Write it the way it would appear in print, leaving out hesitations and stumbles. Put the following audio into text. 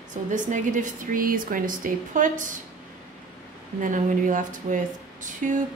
So this negative 3 is going to stay put, and then I'm going to be left with 2